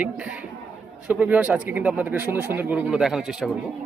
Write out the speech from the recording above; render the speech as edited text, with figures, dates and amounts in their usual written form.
সুপ্রিয় ভিউয়ার্স, আজকে কিন্তু আপনাদেরকে সুন্দর সুন্দর গরুগুলো দেখানোর চেষ্টা করব।